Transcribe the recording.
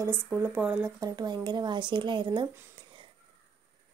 സ്കൂളിൽ പോകണം എന്നൊക്കെ പറഞ്ഞിട്ട് ഭയങ്കര വാശിയിലായിരുന്നു.